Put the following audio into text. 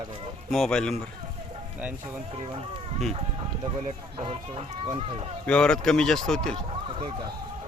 Mobile number? 9731887715. व्यवहारात कमी जास्त होतील? होतोय का?